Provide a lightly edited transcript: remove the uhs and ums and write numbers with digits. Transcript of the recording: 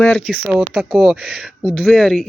Впертися отако у двері.